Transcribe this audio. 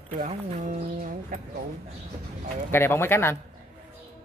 Không cách cụ. Cây này bông mấy cánh anh?